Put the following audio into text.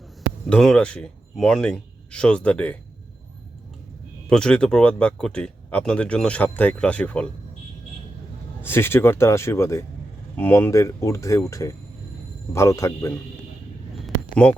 ধনুরাশি, morning shows the day. প্রচলিত প্রবাদ বাক্যটি আপনাদের জন্য সাপ্তাহিক রাশিফল। সৃষ্টিকর্তার আশীর্বাদে মন্দের ঊর্ধ্বে উঠে ভালো থাকবেন। মকর।